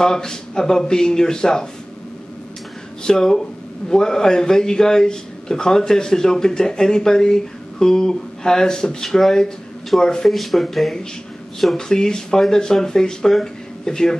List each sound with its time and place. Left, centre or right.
0.0 s a man's voice: centre
3.0 s a man's voice: centre
10.3 s speech: centre
11.7 s a man's voice: centre